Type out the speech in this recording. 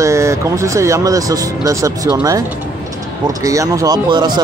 ¿Cómo se dice? Ya me decepcioné porque ya no se va a poder hacer.